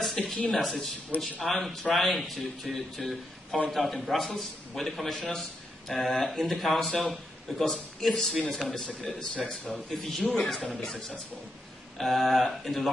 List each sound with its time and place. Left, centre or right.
0.2 s speech: left
0.5 s a man's voice: centre